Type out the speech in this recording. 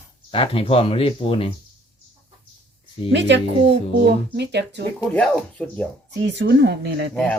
ตัดให้พร้อมเลยปูนี่ มีจักคู่ปูมีจักชุด มีคู่เดียวชุดเดียว 406นี่แหละ แม่